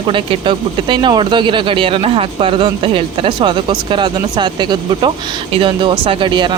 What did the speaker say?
ಕೂಡ ಕೆಟ್ಟೋಗ್ಬಿಟ್ಟಿತ್ತು. ಇನ್ನು ಒಡೆದೋಗಿರೋ ಗಡಿಯಾರನ ಹಾಕಬಾರ್ದು ಅಂತ ಹೇಳ್ತಾರೆ. ಸೊ ಅದಕ್ಕೋಸ್ಕರ ಅದನ್ನು ಸಹ ತೆಗೆದ್ಬಿಟ್ಟು ಇದೊಂದು ಹೊಸ ಗಡಿಯಾರ.